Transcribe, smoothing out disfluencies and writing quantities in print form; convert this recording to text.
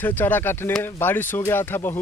चारा काटने, बारिश हो गया था बहुत।